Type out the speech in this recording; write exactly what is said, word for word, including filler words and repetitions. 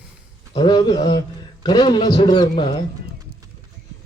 அதாவது அஹ், கடவுள் என்ன சொல்றாருன்னா.